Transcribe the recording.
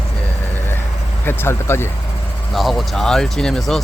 폐차할 때까지 나하고 잘 지내면서.